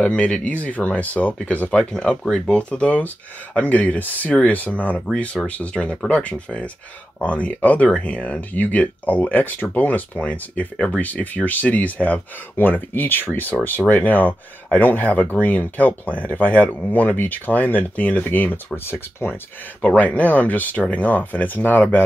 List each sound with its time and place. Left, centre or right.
0.0 s speech: left
5.1 s speech: left
12.5 s speech: left
18.9 s speech: left
20.0 s speech: left